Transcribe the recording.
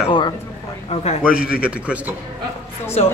Or okay. Where did you get the crystal? So.